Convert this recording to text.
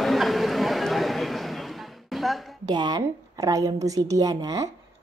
Dan Rayon Busidiana.